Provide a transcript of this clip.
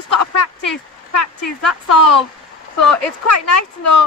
Got to practice, practice, that's all. So it's quite nice to know.